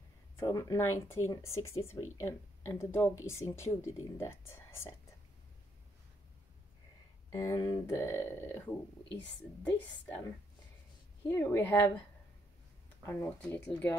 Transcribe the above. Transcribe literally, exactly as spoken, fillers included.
From nineteen sixty-three, and, and the dog is included in that set. And uh, who is this then? Here we have our naughty little girl.